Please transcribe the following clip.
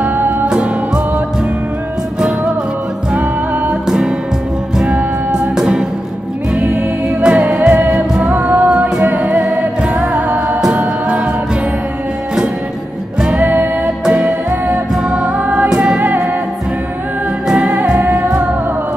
Drvo zlatnu granu, mile moje drage, lepe moje crne.